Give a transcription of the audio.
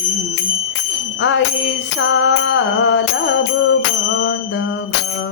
ऐसा लब बंद।